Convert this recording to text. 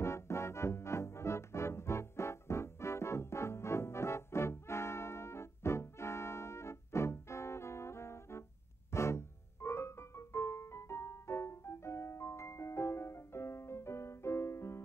(no speech)